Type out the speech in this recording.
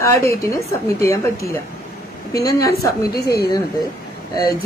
ആ ഡേറ്റിന് സബ്മിറ്റ് ചെയ്യാൻ പറ്റിയില്ല. പിന്നെ ഞാൻ സബ്മിറ്റ് ചെയ്യുന്നത്.